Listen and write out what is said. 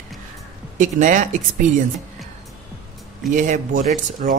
एक नया एक्सपीरियंस। ये है बोरेट्स रॉ।